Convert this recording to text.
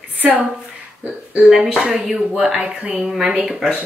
So let me show you what I clean my makeup brushes.